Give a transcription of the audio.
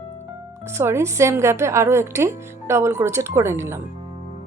Sorry, same গ্যাপে আরও একটি ডবল ক্রোচেট করে নিলাম।